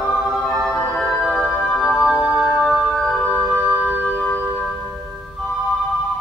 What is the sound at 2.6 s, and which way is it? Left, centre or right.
Music, centre.